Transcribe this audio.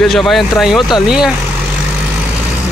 Já vai entrar em outra linha.